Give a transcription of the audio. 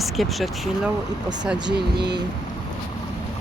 Przed chwilą i posadzili.